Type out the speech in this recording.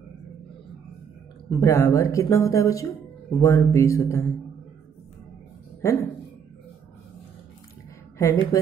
बराबर कितना होता है बच्चों, 1 रुपीस होता है, है ना। 100।